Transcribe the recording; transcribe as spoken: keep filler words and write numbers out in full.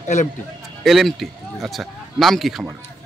LMT. LMT, আচ্ছা, নাম কি খামারের?